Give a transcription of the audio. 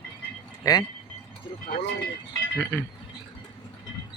હે.